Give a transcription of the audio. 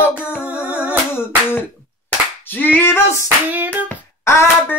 good. Jesus, I've been.